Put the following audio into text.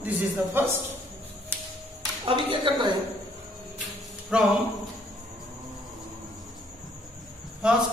This is the first. अभी क्या करना है, फ्रॉम फर्स्ट।